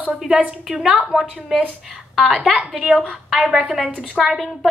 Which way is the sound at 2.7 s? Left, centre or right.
Centre.